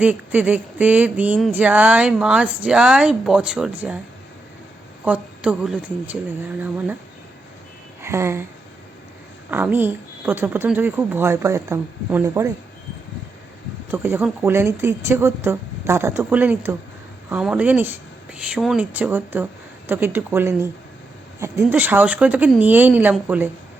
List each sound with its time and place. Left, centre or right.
0.0 s a woman's voice: centre
5.0 s a woman's voice: centre
8.0 s a sound: centre
9.5 s speech: centre
13.9 s speech: centre